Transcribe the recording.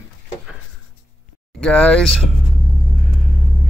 Guys,